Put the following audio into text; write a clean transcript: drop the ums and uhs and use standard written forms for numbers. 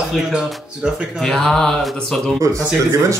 Afrika. Südafrika. Ja, das war dumm. Gut, dann gewinnt.